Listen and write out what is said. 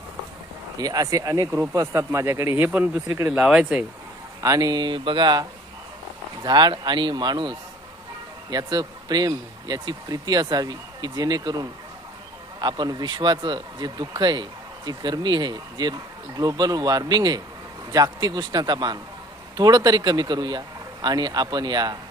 हे असे अनेक रोपं असतात माझ्याकडे, हे पण दुसरीकडे लावायचं आहे. आणि बघा, झाड आणि माणूस याचं प्रेम, याची प्रीती असावी की जेणेकरून आपण विश्वाचं जे दुःख आहे, जी गरमी आहे, जे ग्लोबल वॉर्मिंग आहे, जागतिक उष्णतामान थोडं तरी कमी करूया आणि आपण या.